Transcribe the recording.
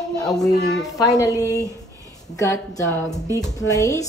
We finally got the big place.